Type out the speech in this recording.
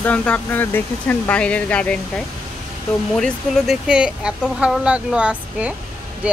সাধারণত আপনারা দেখেছেন বাইরের গার্ডেনটায়। তো মরিচগুলো দেখে এত ভালো লাগলো আজকে যে।